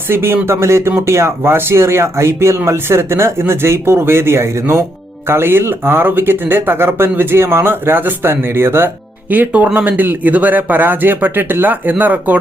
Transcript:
RCBയും തമ്മിലേറ്റുമുട്ടിയ വാശിയേറിയ IPL മത്സരത്തിന് ഇന്ന് ജയ്പൂർ വേദിയായിരുന്നു. കളിയിൽ 6 വിക്കറ്റിന്റെ തകർപ്പൻ വിജയമാണ് രാജസ്ഥാൻ നേടിയത്. ഈ ടൂർണമെന്റിൽ ഇതുവരെ പരാജയപ്പെട്ടിട്ടില്ല എന്ന റെക്കോർഡ്.